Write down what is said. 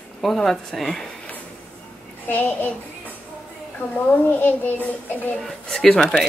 What was I about to say? Say it. Come on and then. Excuse my face.